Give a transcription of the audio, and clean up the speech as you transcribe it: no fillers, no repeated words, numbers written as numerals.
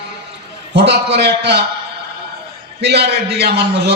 হঠাৎ করে একটা পিলারের দিকে আমার নজর।